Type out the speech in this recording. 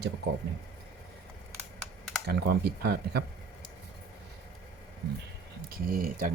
จะประกอบนะครับ กันความผิดพลาดนะครับ โอเคจาก